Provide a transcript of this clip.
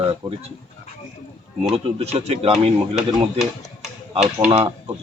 করেছি। মূলত উদ্দেশ্য হচ্ছে গ্রামীণ মহিলাদের মধ্যে আলপনা।